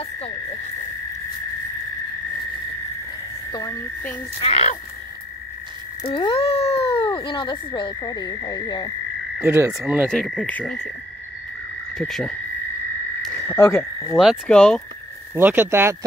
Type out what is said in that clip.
Let's go. Thorny things. Ow! Ooh, you know, this is really pretty right here. It is. I'm going to take a picture. Me too. Picture. Okay, let's go look at that thing.